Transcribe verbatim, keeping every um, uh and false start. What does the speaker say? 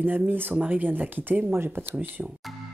Une amie, son mari vient de la quitter, moi j'ai pas de solution.